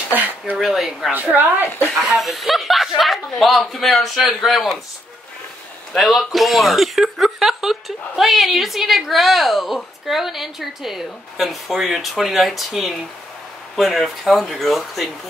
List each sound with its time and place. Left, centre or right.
0.1 s a sound: right
0.6 s a woman's voice: centre
1.1 s a woman's voice: right
2.0 s a man's voice: centre
5.9 s a woman's voice: centre